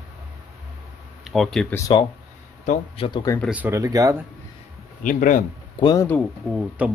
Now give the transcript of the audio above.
Ok, pessoal, então já estou com a impressora ligada. Lembrando, quando o